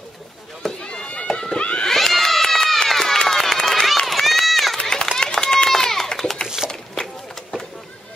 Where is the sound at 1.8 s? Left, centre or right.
Centre.